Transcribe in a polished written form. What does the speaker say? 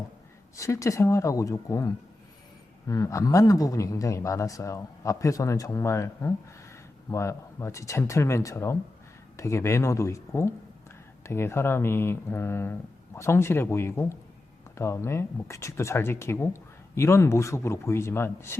실제 생활하고 조금 안 맞는 부분이 굉장히 많았어요. 앞에서는 정말 응? 마치 젠틀맨처럼 되게 매너도 있고 되게 사람이 뭐 성실해 보이고 그 다음에 뭐 규칙도 잘 지키고 이런 모습으로 보이지만.